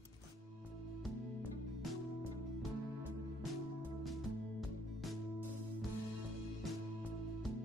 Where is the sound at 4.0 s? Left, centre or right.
Centre.